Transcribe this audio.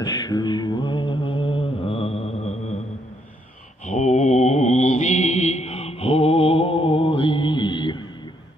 Yeshua. Holy, holy.